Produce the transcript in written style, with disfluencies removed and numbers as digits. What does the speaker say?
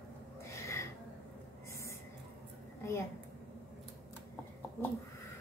Ayan. Ooh.